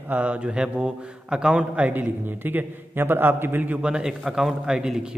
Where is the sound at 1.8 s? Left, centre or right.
Right.